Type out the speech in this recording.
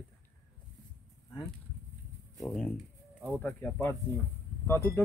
Tô vendo. A outra aqui, a partezinha. Tá tudo.